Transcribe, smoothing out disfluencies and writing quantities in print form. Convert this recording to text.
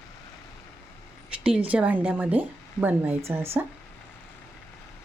स्टीलच्या भांड्यामध्ये बनवायचा असा.